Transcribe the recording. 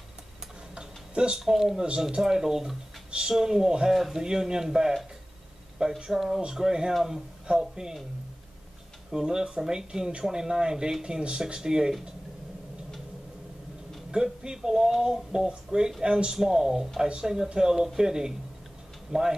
This poem is entitled, Soon We'll Have the Union Back, by Charles Graham Halpine, who lived from 1829 to 1868. Good people all, both great and small, I sing a tale of pity. My